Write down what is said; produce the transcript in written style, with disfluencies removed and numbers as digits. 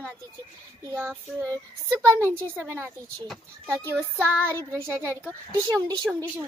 दीजिए या फिर सुपरमैन जैसा बना दीजिए, ताकि वो सारे भ्रष्टाचारी को डिशुम डिशुम डिशुम।